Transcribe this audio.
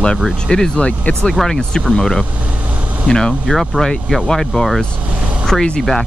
Leverage. It's like riding a supermoto. You know, you're upright, you got wide bars, crazy back.